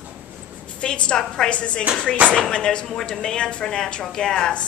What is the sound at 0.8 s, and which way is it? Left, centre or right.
A woman's voice, centre.